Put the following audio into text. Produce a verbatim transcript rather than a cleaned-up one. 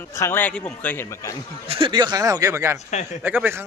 ครั้งแรกที่ผมเคยเห็นเหมือนกัน นี่ก็ครั้งแรกของเกมเหมือนกัน แล้วก็เป็นครั้ง